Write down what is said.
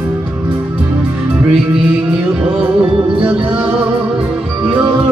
Bringing you all the love. Your